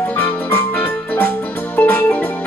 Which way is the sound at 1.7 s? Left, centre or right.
Left.